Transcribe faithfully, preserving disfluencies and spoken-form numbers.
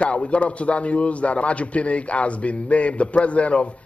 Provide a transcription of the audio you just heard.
We got up to that news that Amaju Pinnick has been named the president of